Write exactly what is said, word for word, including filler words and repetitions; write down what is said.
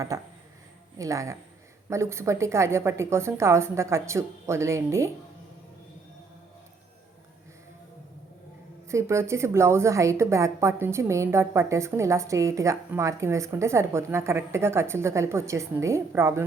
ఇలాగా మళ్ళీ ఉక్సు పట్టి కాజా పట్టి కోసం కావాల్సినంత ఖర్చు వదిలేయండి. సో ఇప్పుడు వచ్చేసి blouse height back part నుంచి మెయిన్ డాట్ పట్టేసుకుని ఇలా స్ట్రైట్గా మార్కింగ్ వేసుకుంటే సరిపోతుంది. నాకు కరెక్ట్గా ఖర్చులతో కలిపి వచ్చేసింది, ప్రాబ్లం.